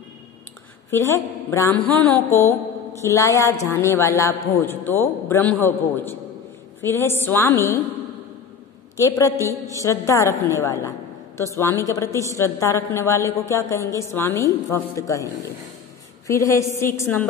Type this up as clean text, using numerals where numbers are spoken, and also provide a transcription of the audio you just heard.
फिर है ब्राह्मणों को खिलाया जाने वाला भोज, तो ब्रह्म भोज। फिर है स्वामी के प्रति श्रद्धा रखने वाला, तो स्वामी के प्रति श्रद्धा रखने वाले को क्या कहेंगे? स्वामी भक्त कहेंगे। फिर है 6 नंबर।